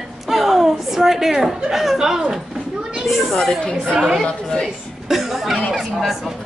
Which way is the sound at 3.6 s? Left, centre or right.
Centre.